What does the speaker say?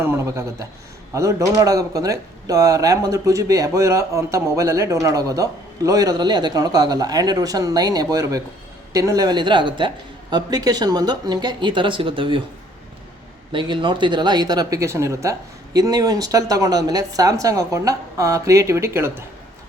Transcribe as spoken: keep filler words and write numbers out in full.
ಮಾಡಬೇಕಾಗುತ್ತೆ. ಅದು ಡೌನ್ಲೋಡ್ ಆಗಬೇಕು ಅಂದರೆ ರ್ಯಾಮ್ ಬಂದು two G B above ಇರೋ ಅಂಥ ಮೊಬೈಲಲ್ಲೇ ಡೌನ್ಲೋಡ್ ಆಗೋದು. ಲೋ ಇರೋದ್ರಲ್ಲಿ ಅದಕ್ಕೆ ಕಾರಣಕ್ಕೂ ಆಗಲ್ಲ. Android version nine above ಇರಬೇಕು, ಟೆನ್ ಲೆವೆಲ್ ಇದ್ದರೆ ಆಗುತ್ತೆ. ಅಪ್ಲಿಕೇಶನ್ ಬಂದು ನಿಮಗೆ ಈ ಥರ ಸಿಗುತ್ತೆ ವ್ಯೂ. ಲೈಕ್ ಇಲ್ಲಿ ನೋಡ್ತಿದ್ದೀರಲ್ಲ, ಈ ಥರ ಅಪ್ಲಿಕೇಶನ್ ಇರುತ್ತೆ. ಇದು ನೀವು ಇನ್ಸ್ಟಾಲ್ ತಗೊಂಡಾದ್ಮೇಲೆ ಸ್ಯಾಮ್ಸಂಗ್ ಅಕೌಂಟ್ನ ಕ್ರಿಯೇಟಿವಿಟಿ ಕೇಳುತ್ತೆ.